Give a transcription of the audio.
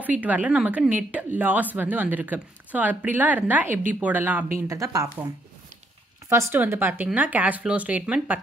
Profit வரல, நமக்கு net loss வந்து வந்திருக்கு. ஸோ அப்படிலாம் இருந்தால் எப்படி போடலாம் அப்படின்றத பார்ப்போம். ஃபஸ்ட்டு வந்து பார்த்தீங்கன்னா cash flow statement.